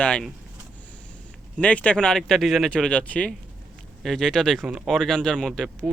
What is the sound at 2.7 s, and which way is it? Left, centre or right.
Speech, centre.